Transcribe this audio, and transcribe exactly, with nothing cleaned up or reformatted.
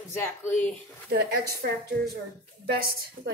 Exactly. The X factors are best. Like.